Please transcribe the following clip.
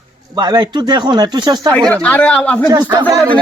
ভাই, ভাই, একটু দেখো না, একটু চেষ্টা করো। আরে, আপনি বুঝতেছেন না।